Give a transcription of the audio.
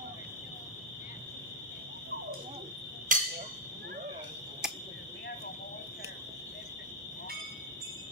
We have a whole entire.